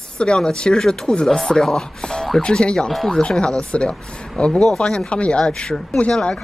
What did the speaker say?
饲料呢，其实是兔子的饲料啊，就之前养兔子剩下的饲料。不过我发现它们也爱吃。目前来看。